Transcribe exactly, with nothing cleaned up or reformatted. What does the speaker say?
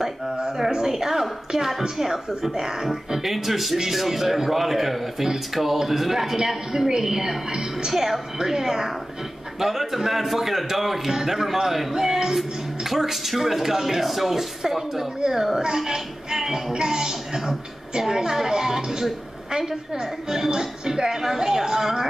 Like, Uh, seriously? Oh, God, Tails is back. Interspecies Erotica, I think it's called, isn't it? Rock it out to the radio. Tails, get out. No, that's a man fucking a donkey. Never mind. Clerks two has got me so fucked up. I'm just gonna grab onto your arm.